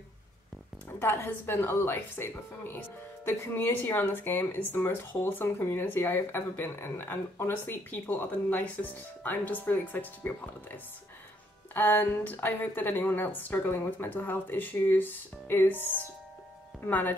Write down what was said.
That has been a lifesaver for me. The community around this game is the most wholesome community I have ever been in, and honestly, people are the nicest. I'm just really excited to be a part of this. And I hope that anyone else struggling with mental health issues is managing.